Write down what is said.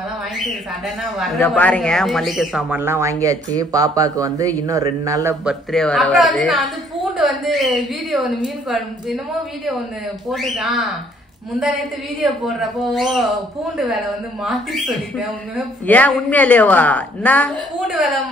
வாங்கிட்டு சடனா வர இங்க பாருங்க, மல்லிகை சாமான்லாம் வாங்கியாச்சு. பாப்பாக்கு வந்து இன்னும் 2 நாள்ல பர்த்டே வர வருது. நான் வந்து பூண்டு வந்து வீடியோ ஒன்று மீன் குழம்பு என்னமோ வீடியோ ஒன்று போட்டுதான் முந்தா நேத்து வீடியோ போடுறப்போ பூண்டு வேலை வந்து மாத்தி சொல்லிட்டேன். ஏன் உண்மையிலேவா? என்ன பூண்டு வேலை?